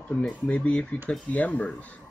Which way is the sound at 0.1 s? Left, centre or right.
Centre.